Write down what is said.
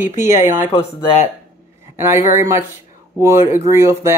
and I posted that, and I very much would agree with that.